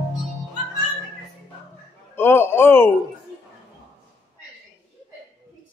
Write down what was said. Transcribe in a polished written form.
Uh-oh.